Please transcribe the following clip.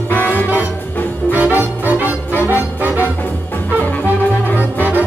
(no speech)